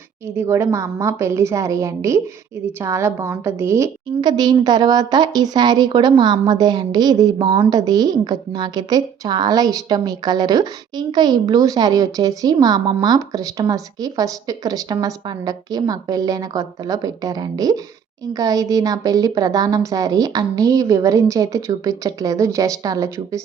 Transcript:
ఇది కూడా మా అమ్మ పెళ్లి శారీ అండి. ఇది చాలా బాగుంటుంది. ఇంకా దీని తర్వాత ఈ శారీ కూడా మా అమ్మదే అండి. ఇది బాగుంటుంది. ఇంకా నాకైతే చాలా ఇష్టం ఈ కలరు. ఇంకా ఈ బ్లూ శారీ వచ్చేసి మా అమ్మమ్మ క్రిస్టమస్కి, ఫస్ట్ క్రిస్టమస్ పండగకి మాకు పెళ్ళైన కొత్తలో పెట్టారండి. ఇంకా ఇది నా పెళ్ళి ప్రధానం శారీ. అన్నీ వివరించి అయితే చూపించట్లేదు, జస్ట్ అలా చూపిస్తున్నాను.